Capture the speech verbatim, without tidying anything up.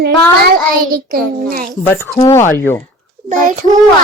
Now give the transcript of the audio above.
All I recognize. But who are you? But who?